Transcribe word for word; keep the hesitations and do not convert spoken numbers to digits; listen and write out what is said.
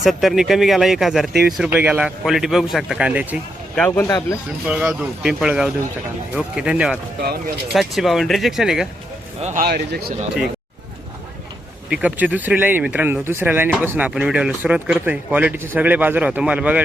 सत्तरनी कमी गेला, एक हजार तेवीस रुपये गेला. क्वालिटी बघू शकता कांद्याची. गाव कोणतं आपलं? पिंपळगाव. पिंपळगाव धूमचा कांदा आहे. ओके, धन्यवाद. सातशे बावन्न रिजेक्शन आहे का? हा, रिजेक्शन. ठीक. पिकअपची दुसरी लाईन आहे मित्रांनो. दुसऱ्या लाईनीपासून आपण व्हिडिओला सुरुवात करतोय. क्वालिटीचे सगळे बाजार तुम्हाला बघायला.